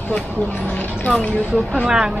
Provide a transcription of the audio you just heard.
กดปุ่มช่อง YouTube ข้างล่าง